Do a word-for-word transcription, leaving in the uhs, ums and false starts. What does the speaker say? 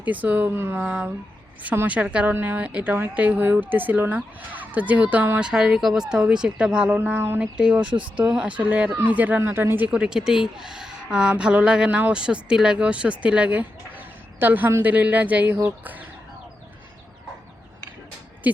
কিছু সমস্যার কারণে এটা অনেকটাই হয়ে উঠতেছিল না। তো যেহেতু আমার শারীরিক অবস্থাও বেশি একটা ভালো না, অনেকটাই অসুস্থ, আসলে নিজের রান্নাটা নিজে করে খেতেই ভালো লাগে না, অস্বস্তি লাগে অস্বস্তি লাগে। তো আলহামদুলিল্লাহ, যাই হোক।